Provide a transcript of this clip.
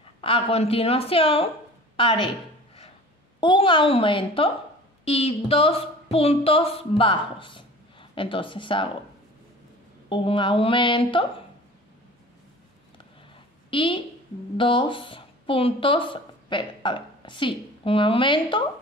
A continuación haré un aumento y dos puntos bajos. Entonces hago un aumento y dos puntos, pero, a ver, sí, un aumento.